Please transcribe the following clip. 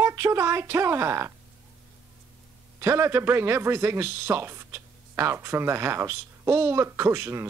What should I tell her? Tell her to bring everything soft out from the house, all the cushions.